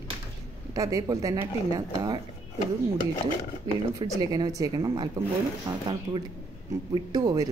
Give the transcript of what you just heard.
എന്നിട്ട് അതേപോലെ തന്നെ ആ ടിന്ന ഇത് മൂടിയിട്ട് വീണ്ടും ഫ്രിഡ്ജിലേക്ക് തന്നെ വെച്ചേക്കണം. അല്പം പോലും ആ തണുപ്പ് വിട്ടുപോകരുത്.